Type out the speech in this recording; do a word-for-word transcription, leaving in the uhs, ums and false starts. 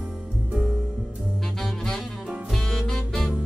(no speech)